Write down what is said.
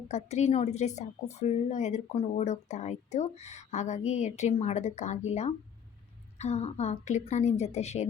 ಕತ್ರಿ ನೋಡಿದರೆ ಸಾಕು, ಫುಲ್ ಹೆದರ್ಕೊಂಡು ಓಡೋಗ್ತಾ ಇತ್ತು. ಹಾಗಾಗಿ ಟ್ರಿಮ್ ಮಾಡೋದಕ್ಕಾಗಿಲ್ಲ. ಆ ಕ್ಲಿಪ್ನ ನಿಮ್ಮ ಜೊತೆ ಶೇರ್.